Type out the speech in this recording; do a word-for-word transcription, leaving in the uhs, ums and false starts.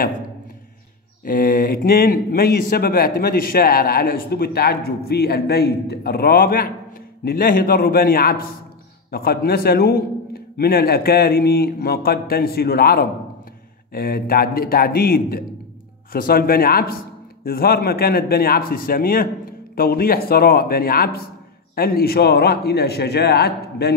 آه، اثنين، ميز سبب اعتماد الشاعر على أسلوب التعجب في البيت الرابع: لله در بني عبس لقد نسلوا من الأكارم ما قد تنسل العرب. آه، تعديد خصال بني عبس، إظهار مكانة بني عبس السامية، توضيح ثراء بني عبس، الإشارة إلى شجاعة بني.